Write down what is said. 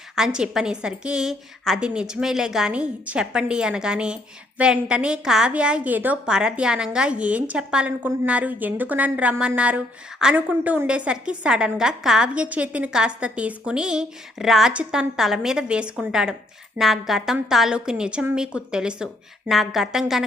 అని చెప్పనేసరికి అది నిజమేలే కానీ చెప్పండి అనగానే వెంటనే కావ్య ఏదో పరధ్యానంగా ఏం చెప్పాలనుకుంటున్నారు, ఎందుకు నన్ను రమ్మన్నారు అనుకుంటూ ఉండేసరికి సడన్గా కావ్య చేతిని కాస్త తీసుకుని రాజు తన తల మీద వేసుకుంటాడు. నా గతం తాలూకు నిజం మీకు తెలుసు. నా గతం.